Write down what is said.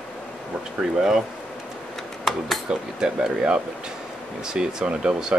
Works pretty well. A little difficult to get that battery out, but you can see it's on a double-sided.